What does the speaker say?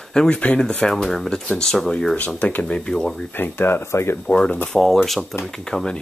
And we've painted the family room, but it's been several years. I'm thinking maybe we'll repaint that. If I get bored in the fall or something, we can come in